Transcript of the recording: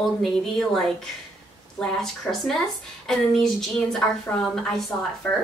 Old Navy like last Christmas, and then these jeans are from I Saw It First.